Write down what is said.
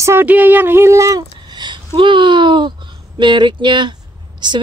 Pisau dia yang hilang. Wow, mereknya.